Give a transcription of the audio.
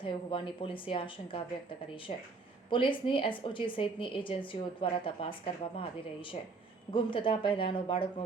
થયો હોવાની પોલીસે આશંકા વ્યક્ત કરી છે. પોલીસની એસઓજી સહિતની એજન્સીઓ દ્વારા તપાસ કરવામાં આવી રહી છે. ગુમ થતા પહેલાનો બાળકનો